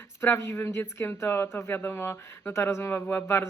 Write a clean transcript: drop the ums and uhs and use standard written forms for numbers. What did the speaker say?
Z prawdziwym dzieckiem to wiadomo, no ta rozmowa była bardzo